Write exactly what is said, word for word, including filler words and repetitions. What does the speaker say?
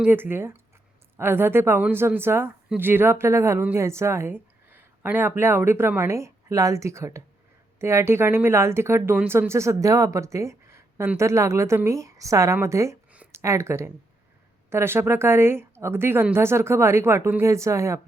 घेतली आहे. अर्धा ते पाऊण चमचा जिरं आपल्याला घालून घ्यायचं आहे आणि आपल्या आवडीप्रमाणे लाल तिखट. तर या ठिकाणी मी लाल तिखट दोन चमचे सध्या वापरते, नंतर लागलं तर मी सारामध्ये ॲड करेन. तर अशा प्रकारे अगदी गंधासारखं बारीक वाटून घ्यायचं आहे आपल्याला.